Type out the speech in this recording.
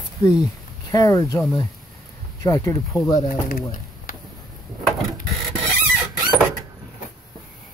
The carriage on the tractor to pull that out of the way.